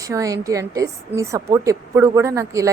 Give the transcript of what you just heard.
విషయం ఏంటి అంటే మీ సపోర్ట్ ఎప్పుడు కూడా నాకు ఇలా.